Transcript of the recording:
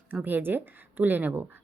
ভেজে তুলে নেব।